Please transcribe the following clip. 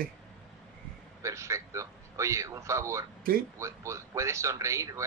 Perfecto. Oye, un favor. ¿Sí? ¿Puedes sonreír? Voy